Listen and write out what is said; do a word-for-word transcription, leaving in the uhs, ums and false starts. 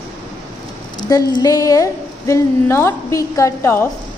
The layer will not be cut off.